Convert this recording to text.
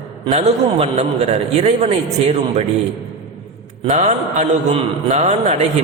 நணுகும் வண்ணம்ங்கிறார், இறைவனை சேரும்படி. நான் அணுகும், நான் அடைகின்ற.